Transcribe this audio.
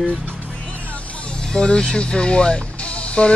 Photo shoot for what? Photo.